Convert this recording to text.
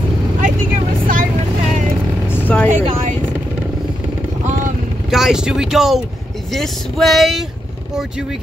I think it was Siren Head. Siren. Hey guys. Guys, do we go this way or do we